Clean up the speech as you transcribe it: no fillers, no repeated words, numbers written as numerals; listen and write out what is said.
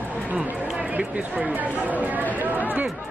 Big piece for you. It's good.